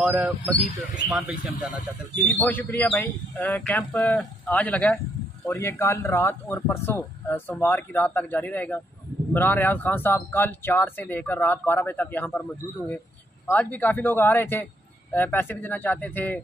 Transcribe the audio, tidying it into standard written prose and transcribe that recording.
और मज़ीद उस्मान भाई से हम जानना चाहते हैं। जी बहुत शुक्रिया भाई। कैंप आज लगा है और ये कल रात और परसों सोमवार की रात तक जारी रहेगा। इमरान रियाज खान साहब कल 4 से लेकर रात 12 बजे तक यहाँ पर मौजूद होंगे। आज भी काफ़ी लोग आ रहे थे, पैसे भी देना चाहते थे।